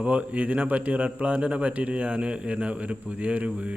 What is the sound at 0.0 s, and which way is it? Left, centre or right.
A man's voice, right.